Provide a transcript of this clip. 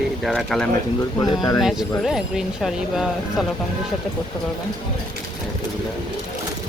যারা colour matching করে পরে তারা নিতে পারবে। ম্যাচ করে গ্রিন শাড়ি বা সালোয়ার কামিজের সাথে পরতে পারবেন। হ্যাঁ, এগুলা।